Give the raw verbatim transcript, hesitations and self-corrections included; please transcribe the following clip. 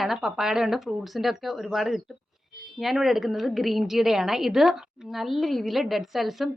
പപ്പായയുടെ ഉണ്ട്, ഫ്രൂട്ട്സിന്റെ ഒക്കെ ഒരുപാട് കിട്ടും. ഞാനിവിടെ എടുക്കുന്നത് ഗ്രീൻ ടീയുടെയാണ്. ഇത് നല്ല രീതിയിൽ ഡെഡ് സെൽസും.